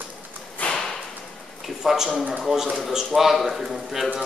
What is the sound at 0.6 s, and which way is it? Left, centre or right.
Whip, left.